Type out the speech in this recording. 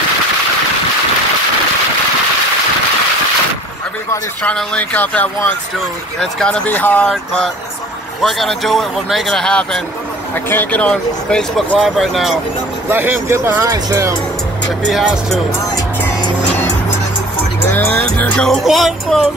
Everybody's trying to link up at once, dude. It's gonna be hard, but we're gonna do it. We're making it happen. I can't get on Facebook Live right now. Let him get behind Sam if he has to. And there goes one, bro.